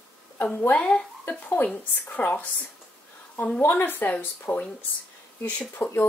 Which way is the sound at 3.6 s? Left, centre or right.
Left.